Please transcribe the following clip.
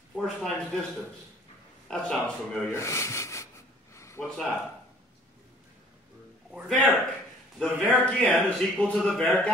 Force times distance. That sounds familiar. What's that? Werk. The Werk in is equal to the Werk